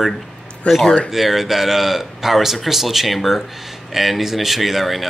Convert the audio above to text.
Right part there that powers the crystal chamber, and he's going to show you that right now.